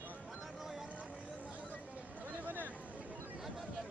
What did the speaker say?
ಬನ್ನಿ ಬನ್ನಿ.